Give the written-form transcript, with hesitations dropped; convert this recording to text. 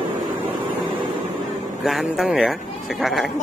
Ganteng ya sekarang.